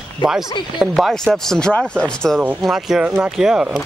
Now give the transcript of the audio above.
And biceps and triceps that'll knock you out.